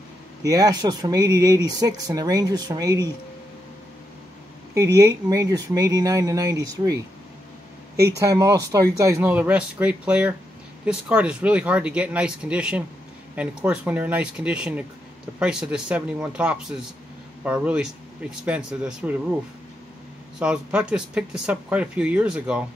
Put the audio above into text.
The Astros from 80 to 86, and the Rangers from 88 and Rangers from 89 to 93. Eight-time All-Star, you guys know the rest. Great player. This card is really hard to get in nice condition. And of course, when they're in nice condition, the price of the 71 Topps are really expensive. They're through the roof. So I picked this up quite a few years ago.